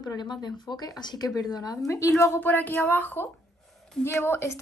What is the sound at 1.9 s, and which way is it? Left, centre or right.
Speech, left.